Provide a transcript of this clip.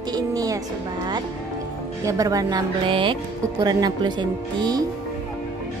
Ini ya sobat, dia berwarna black, ukuran 60 cm.